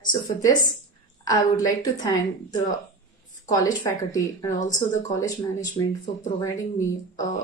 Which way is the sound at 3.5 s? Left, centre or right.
Centre.